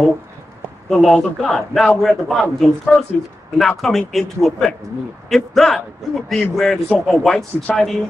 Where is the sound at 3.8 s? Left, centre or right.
Centre.